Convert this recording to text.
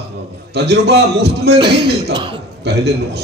तजुर्बा मुफ्त में नहीं मिलता, पहले नुकसान।